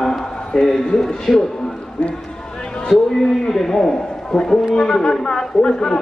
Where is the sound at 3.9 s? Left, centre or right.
Centre.